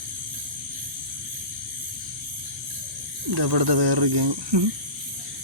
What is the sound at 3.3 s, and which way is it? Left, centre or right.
Speech, right.